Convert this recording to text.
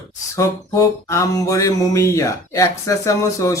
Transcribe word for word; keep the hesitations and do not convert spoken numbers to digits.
সফফ আম্বরে মুমিয়া এক চা চামচ।